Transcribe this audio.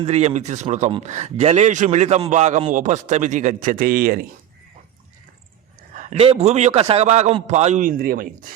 ఇంద్రియమితి స్మృతం జలేషు మిళితం భాగం ఉపస్థమితి గచ్చతే అని. అంటే భూమి యొక్క సగభాగం పాయు ఇంద్రియమైంది.